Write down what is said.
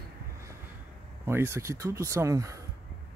Bom, isso aqui tudo são